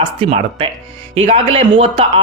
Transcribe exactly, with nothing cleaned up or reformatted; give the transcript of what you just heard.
ಜಾಸ್ತಿ ಮಾಡುತ್ತೆ. ಈಗಾಗಲೇ ಮೂವತ್ತ.